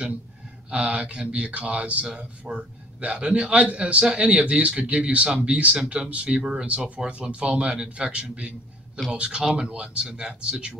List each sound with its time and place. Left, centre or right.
0.7 s speech: right